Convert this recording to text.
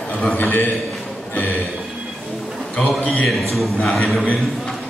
A bang hile, ka vak kigen chuamna hilo in,